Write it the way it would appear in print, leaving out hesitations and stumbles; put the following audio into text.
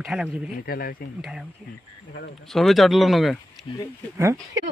ମିଠା ଲାଗୁଛେ ବି। ମିଠା ଲାଗୁଛେ। ମିଠା ଲାଗୁଛେ। ସବେ ଚାଟଲ ନ କେଁ? ହେଁ?